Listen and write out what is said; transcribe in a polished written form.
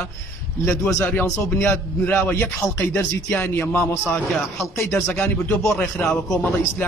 لە 2011 بنیات نراوە، یەک حەڵقەی دەرزی تیا نییە. مامۆساکە حەڵقەی دەرزەکانی بردووە بۆ ڕێکخراوە کۆمەڵە ئیسلامی.